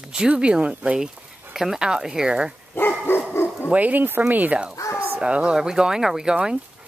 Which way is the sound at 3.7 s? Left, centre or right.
Right.